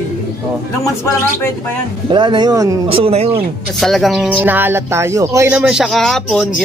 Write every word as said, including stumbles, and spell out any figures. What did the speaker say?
Oh. Ilang months pa lang, pwede pa yan. Wala na yun. Paso na yun. Talagang naalat tayo. Okay naman siya kahapon.